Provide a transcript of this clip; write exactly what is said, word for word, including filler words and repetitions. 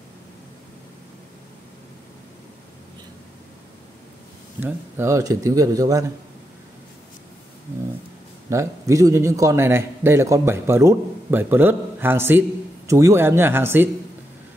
Đấy, đó là chuyển tiếng Việt cho các bác này. Đấy, ví dụ như những con này này, đây là con bảy Plus, bảy Plus hàng xịn, chú ý của em nhá, hàng xịn.